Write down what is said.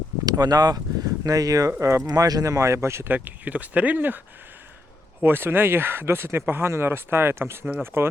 Вона в неї майже немає, бачите, квіток стерильних. Ось в неї досить непогано наростає там навколо.